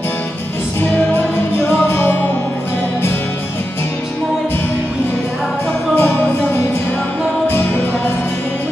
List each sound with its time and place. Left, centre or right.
0.7 s music: left
1.6 s music: left
5.9 s music: left